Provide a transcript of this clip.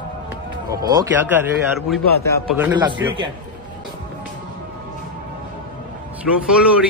ओहो क्या कर रहे हो यार, बुरी बात है, आप पकड़ने लग गए हो। स्नोफॉल हो रही।